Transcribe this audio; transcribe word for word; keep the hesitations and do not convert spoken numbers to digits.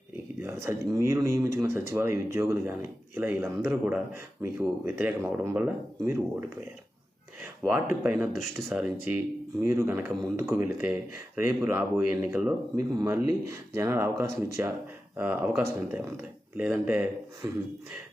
మీరు నియమించుకున్న సచివాలయ ఉద్యోగులు కానీ, ఇలా వీళ్ళందరూ కూడా మీకు వ్యతిరేకం అవడం వల్ల మీరు ఓడిపోయారు. వాటిపైన దృష్టి సారించి మీరు గనక ముందుకు వెళితే రేపు రాబోయే ఎన్నికల్లో మీకు మళ్ళీ జనాలు అవకాశం ఇచ్చే అవకాశం ఎంతే ఉంది. లేదంటే.